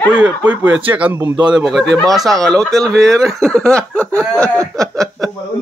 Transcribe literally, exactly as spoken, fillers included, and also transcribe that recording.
Pui pui pui che kan bum don e bok te ba sa ka lo tel ver.